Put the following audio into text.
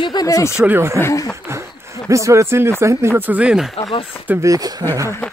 Hier bin ich. Entschuldigung. Mist, ich wollte erzählen, die ist da hinten nicht mehr zu sehen. Ach was? Auf dem Weg. Ja.